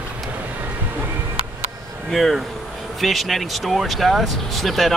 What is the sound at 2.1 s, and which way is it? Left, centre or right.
Speech, centre.